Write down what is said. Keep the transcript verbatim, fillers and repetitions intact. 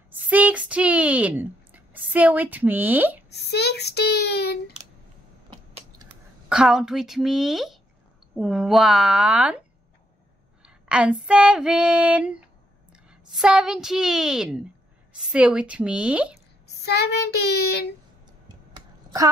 Sixteen. Say with me. Sixteen. Count with me. One and seven. Seventeen. Say with me. Seventeen.